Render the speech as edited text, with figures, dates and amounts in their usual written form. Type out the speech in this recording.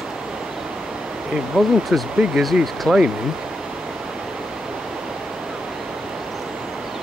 It wasn't as big as he's claiming.